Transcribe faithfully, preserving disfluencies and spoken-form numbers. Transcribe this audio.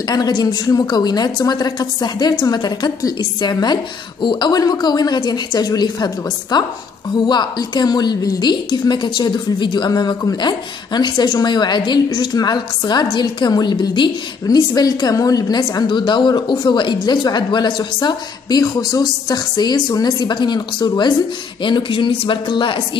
الآن غادي نمشيو للمكونات ثم طريقه التحضير ثم طريقه الاستعمال. وأول مكون غادي نحتاجو ليه في هذه الوصفة هو الكمون البلدي. كيف ما كتشاهدوا في الفيديو امامكم الآن غنحتاجوا ما يعادل جوج معالق صغار ديال الكمون البلدي. بالنسبة للكمون البنات عنده دور وفوائد لا تعد ولا تحصى بخصوص التخسيس والناس اللي باغيين ينقصوا الوزن، لأنه كيجوني تبارك الله أسئلة.